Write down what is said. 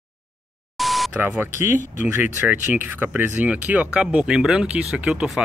Travo aqui, de um jeito certinho que fica presinho aqui, ó, acabou. Lembrando que isso aqui eu tô fazendo